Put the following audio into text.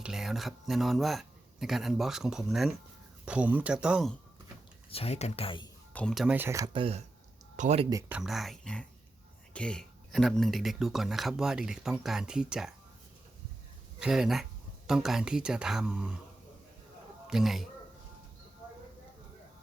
อีกแล้วนะครับ แน่นอนว่าในการ unbox ของผมนั้น ผมจะต้อง ใช้กรรไกรผมจะไม่ใช้คัตเตอร์ เพราะว่าเด็กๆทำได้นะ โอเค อันดับหนึ่งเด็ก ๆ ดูก่อนนะครับว่าเด็กๆต้องการที่จะ แค่นะ ต้องการที่จะทำ ยังไง